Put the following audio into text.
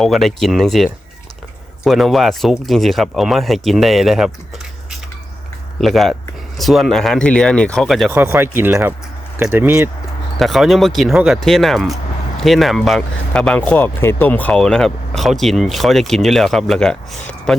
ก็ได้กินจังซี่ กล้วยน้ำว้าสุกจังซี่ครับเอามาให้กินได้เลยครับ แล้วก็ส่วนอาหารที่เหลือนี่เขาก็จะค่อยๆกินแหละครับ ก็จะมีแต่เขายังบ่กินเขาก็เทน้ำถ้าบางคอกให้ต้มเขานะครับ เขาจะกินอยู่แล้วครับ แล้วก็